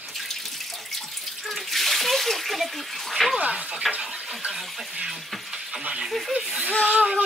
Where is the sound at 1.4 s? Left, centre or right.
Centre.